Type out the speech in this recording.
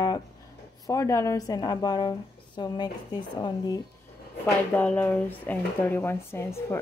$4 and Ibotta, so makes this only $5.31 for